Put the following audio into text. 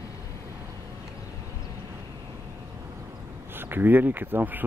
Скверик, и там что?